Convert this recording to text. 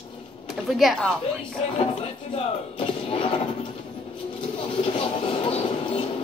If we get, oh my god.